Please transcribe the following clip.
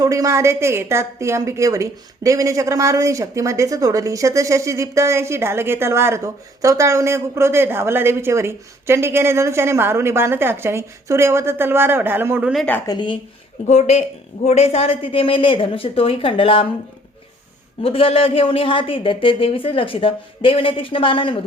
सोडी महादैत्य येतात ती अंबिकेवरी. देवीने चक्र मारून शक्तीमध्येच तोडली. शतशशी दीप्त ऐशी ढाल घे तलवार तो चौताळून क्रोधे धावला देवीचे वरी. चंडिकेने धनुष्याने मारून बाण त्या क्षणी सूर्यवत तलवार ढाल मोडून टाकली. घोडे घोडे सारथी ते मेले, धनुष्य तोही खंडला. मुदगल घेऊन हाती दैत्य देवीच लक्षित. देवीने तीक्ष्ण बाणाने.